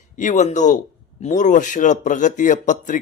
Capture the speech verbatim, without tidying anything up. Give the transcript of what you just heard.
ಈ ಒಂದು ಮೂರು ವರ್ಷಗಳ ಪ್ರಗತಿಯ ಪತ್ರಿಕೆ.